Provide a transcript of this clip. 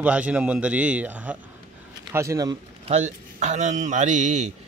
하시는 분들이 하는 말이.